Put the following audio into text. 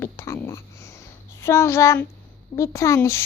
Bir tane. Sonra bir tane.